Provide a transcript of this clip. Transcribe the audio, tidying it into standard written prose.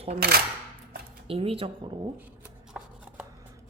저는 임의적으로.